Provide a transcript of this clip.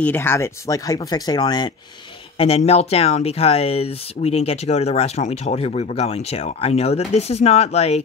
To have it like hyperfixate on it and then melt down because we didn't get to go to the restaurant we told her we were going to. I know that this is not like